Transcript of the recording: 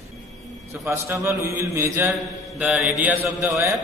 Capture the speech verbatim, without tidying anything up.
So first of all, we will measure the radius of the wire.